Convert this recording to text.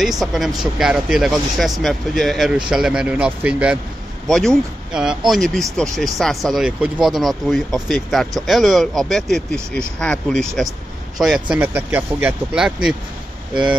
Éjszaka nem sokára tényleg az is lesz, mert hogy erősen lemenő napfényben vagyunk. Annyi biztos és 100%, hogy vadonatúj a féktárcsa elől, a betét is és hátul is, ezt saját szemetekkel fogjátok látni.